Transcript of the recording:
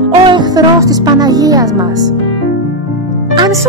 Ο εχθρός της Παναγίας μας. Αν